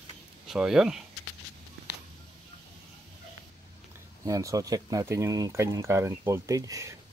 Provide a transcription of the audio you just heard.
So, yun. Yan, so check natin yung kanyang current voltage.